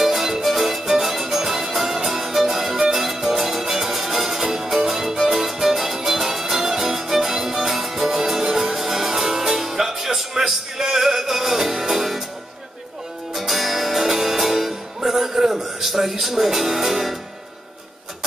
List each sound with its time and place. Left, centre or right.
0.0 s music: centre
13.3 s music: centre